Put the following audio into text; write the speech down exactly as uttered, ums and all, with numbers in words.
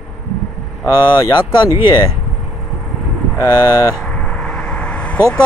어, 약간 위에 에, 고가.